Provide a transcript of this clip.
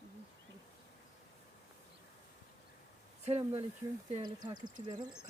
Selamünaleyküm değerli takipçilerim.